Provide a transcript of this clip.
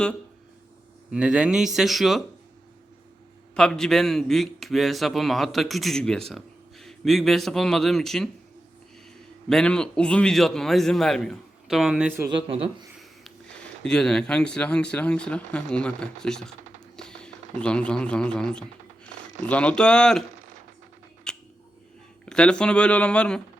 Nedeni ise şu. PUBG ben büyük bir hesap olma, hatta küçücük bir hesap. Büyük bir hesap olmadığım için benim uzun video atmama izin vermiyor. Tamam, neyse, uzatmadan. Video denek. Hangi silah, hangi silah, hangi silah? Heh, UMP sıçtık. Uzan uzan uzan uzan uzan. Uzan otur. Telefonu böyle olan var mı?